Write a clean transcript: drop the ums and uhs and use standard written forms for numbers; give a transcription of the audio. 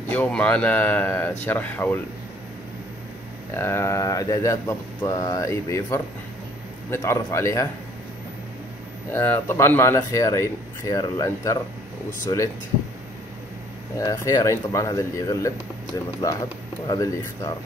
اليوم معنا شرح حول اعدادات ضبط اي بيفر، نتعرف عليها. طبعا معنا خيارين، خيار ال enter وال select، خيارين. طبعا هذا اللي يغلب زي ما تلاحظ، وهذا اللي يختار.